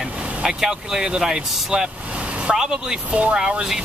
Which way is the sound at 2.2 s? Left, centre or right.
Centre.